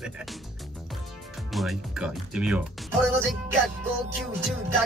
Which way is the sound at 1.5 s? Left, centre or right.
Centre.